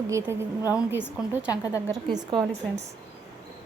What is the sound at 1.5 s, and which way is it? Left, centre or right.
Speech, centre.